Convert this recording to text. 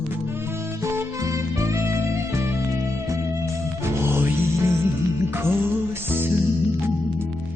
보이는 것은.